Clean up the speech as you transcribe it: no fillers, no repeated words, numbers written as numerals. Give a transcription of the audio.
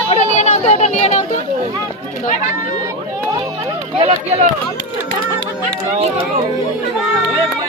ওটা নিয়ে নাও তো, ওটা নিয়ে নাও তো।